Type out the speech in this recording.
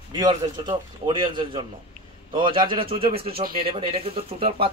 ভিউয়ার্সদের জন্য, অডিয়েন্সের জন্য। তো যার যেটা চোদ্দ স্ক্রিনশট নিয়ে নেবেন। এটা কিন্তু টোটাল 5।